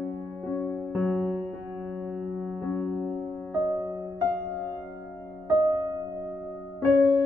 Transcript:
(no speech)